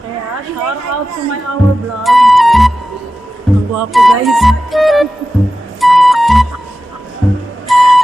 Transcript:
Kaya shout out to my our vlog. Ang gwapo, guys.